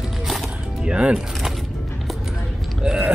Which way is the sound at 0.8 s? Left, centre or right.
Centre.